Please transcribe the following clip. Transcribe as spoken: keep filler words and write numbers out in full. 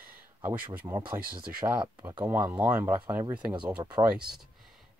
I wish there was more places to shop, but go online, but I find everything is overpriced.